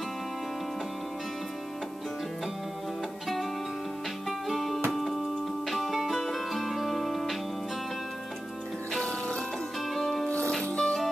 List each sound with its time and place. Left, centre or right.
4.3 s music: centre
10.6 s music: left